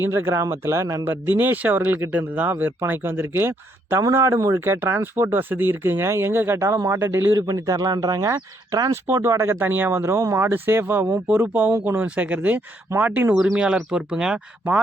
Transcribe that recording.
அப்படின்ற கிராமத்தில் நண்பர் தினேஷ் அவர்கள்கிட்ட இருந்து தான் விற்பனைக்கு வந்திருக்கு. தமிழ்நாடு முழுக்க டிரான்ஸ்போர்ட் வசதி இருக்குங்க. எங்கே கேட்டாலும் மாட்டை டெலிவரி பண்ணி தரலான்றாங்க. டிரான்ஸ்போர்ட் வாடகை தனியாக வந்துடும். மாடு சேஃபாகவும் பொறுப்பாகவும் கொண்டு வந்து சேர்க்கறது மாட்டின் உரிமையாளர் பொறுப்புங்க.